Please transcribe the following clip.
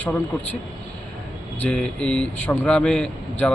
স্মরণ করছি যে এই সংগ্রামে যারা।